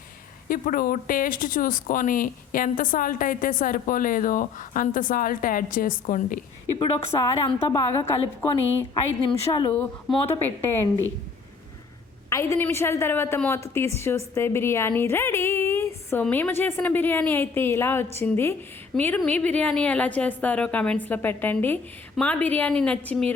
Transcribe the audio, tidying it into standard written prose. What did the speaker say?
ఇప్పుడు టేస్ట్ చూసుకొని ఎంత సాల్ట్ అయితే సరిపోలేదో అంత సాల్ట్ యాడ్ చేసుకోండి. ఇప్పుడు ఒకసారి అంతా బాగా కలుపుకొని 5 నిమిషాలు మూత పెట్టేయండి. 5 నిమిషాల తర్వాత మూత తీసి చూస్తే బిర్యానీ రెడీ. సో మేము చేసిన బిర్యానీ అయితే ఇలా వచ్చింది. మీరు మీ బిర్యానీ ఎలా చేస్తారో కమెంట్స్లో పెట్టండి. మా బిర్యానీ నచ్చి మీరు